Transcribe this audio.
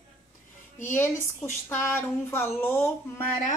E eles custaram um valor maravilhoso.